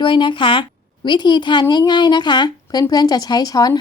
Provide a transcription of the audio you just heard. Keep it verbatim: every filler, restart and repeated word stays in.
ด้วยนะคะ วิธีทานง่ายๆนะคะ เพื่อนๆจะใช้ช้อน